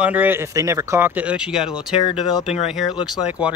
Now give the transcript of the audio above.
Under it, if they never caulked it, you got a little tear developing right here, it looks like. Water.